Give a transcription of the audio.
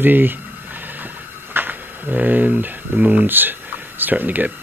And the moon's starting to get